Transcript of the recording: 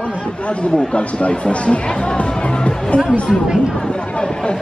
How did the walk go today, Firstly? It was long.